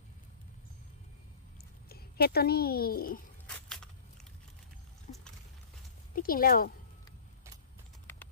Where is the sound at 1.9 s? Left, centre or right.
Left.